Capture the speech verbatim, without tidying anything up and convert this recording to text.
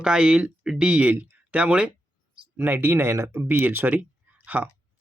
काय येईल? डी येईल. त्यामुळे नाही, डी नाही येणार, बी येईल, सॉरी. हां.